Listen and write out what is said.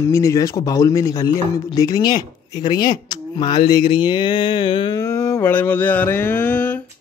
अम्मी ने जो है इसको बाउल में निकाल लिया। अम्मी देख रही हैं, देख रही हैं, माल देख रही हैं, बड़े मजे आ रहे हैं।